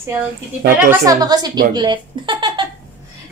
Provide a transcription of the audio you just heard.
Si Hello Kitty. Pero kasama Tapos yung ko si bag. Piglet.